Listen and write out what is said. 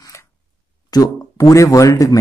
जो पूरे वर्ल्ड में।